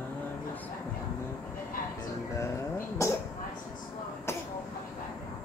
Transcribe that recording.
And then adding some Nice and slow and controlled coming back down.